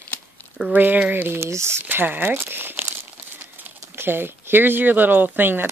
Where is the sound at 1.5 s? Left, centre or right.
Right.